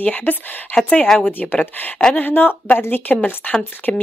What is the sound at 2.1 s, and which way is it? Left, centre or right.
Speech, left.